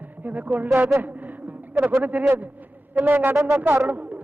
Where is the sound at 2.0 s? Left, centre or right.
Right.